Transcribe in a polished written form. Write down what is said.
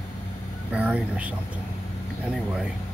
bearing or something. Anyway,